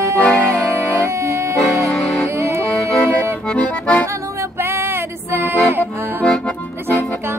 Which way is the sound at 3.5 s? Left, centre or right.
Left.